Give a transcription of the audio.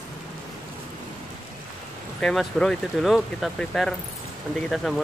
Oke Mas Bro, itu dulu kita prepare, nanti kita sambung.